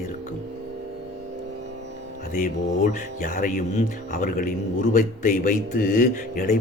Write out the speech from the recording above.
இருக்கும். அதேபோல் யாரையும் அவர்களின் உருவத்தை வைத்து எடை